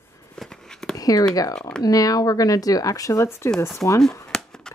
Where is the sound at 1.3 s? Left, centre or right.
Left.